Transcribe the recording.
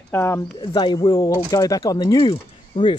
They will go back on the new roof.